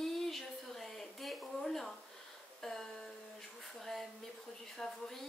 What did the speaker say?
Je ferai des hauls, je vous ferai mes produits favoris.